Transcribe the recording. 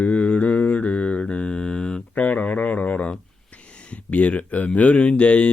Bir ömür.